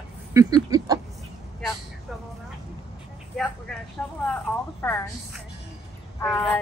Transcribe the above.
Yep. Shovel them out. Yep, we're going to shovel out all the ferns.